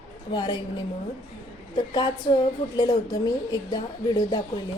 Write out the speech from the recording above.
वारा येऊ नये म्हणून. तर काच फुटलेलं होतं, मी एकदा व्हिडिओ दाखवले.